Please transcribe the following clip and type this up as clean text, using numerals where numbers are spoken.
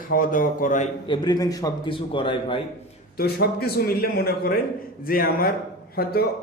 খাওয়া দাওয়া করাই, এভরিথিং সব কিছু করাই ভাই। তো সব কিছু মিললে মনে করেন যে আমার হয়তো।